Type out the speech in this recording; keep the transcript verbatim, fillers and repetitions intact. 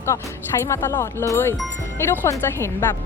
ก็ใช้มาตลอดเลย นี่ทุกคนจะเห็นแบบ